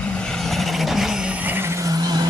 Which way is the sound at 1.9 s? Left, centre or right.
Right.